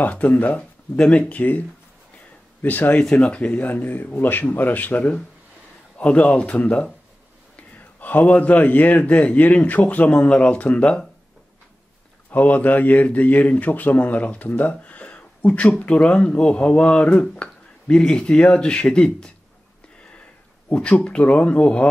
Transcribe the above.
Tahtında demek ki vesait-i nakliye, yani ulaşım araçları adı altında havada, yerde, yerin çok zamanlar altında, havada, yerde, yerin çok zamanlar altında uçup duran o havarık bir ihtiyacı şedid, uçup duran o.